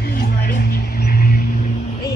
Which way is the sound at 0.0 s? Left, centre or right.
Left.